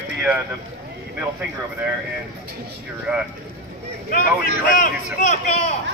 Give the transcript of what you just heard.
The middle finger over there, and you're well within your right to do so. Fuck off!